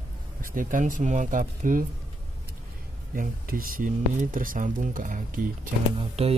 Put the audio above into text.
Pastikan semua kabel yang di sini tersambung ke aki, jangan ada.